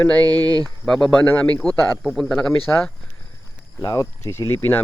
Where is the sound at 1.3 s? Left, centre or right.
Centre.